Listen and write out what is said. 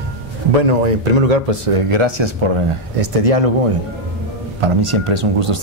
Bueno, en primer lugar, pues gracias por este diálogo. Para mí siempre es un gusto.